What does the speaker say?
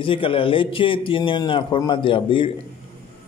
Dice que la leche tiene una forma de abrir.